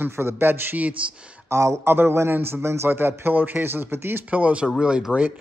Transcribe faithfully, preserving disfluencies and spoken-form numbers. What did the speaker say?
Them for the bed sheets, uh, other linens and things like that, pillowcases. But these pillows are really great.